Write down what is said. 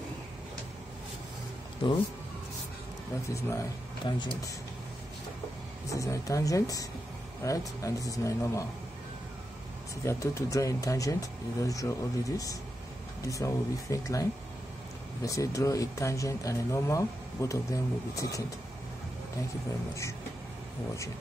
So that is my tangent. This is my tangent, right? And this is my normal. So if you are told to draw a tangent, you just draw only this. This one will be faint line. If I say draw a tangent and a normal, both of them will be thickened. Thank you very much for watching.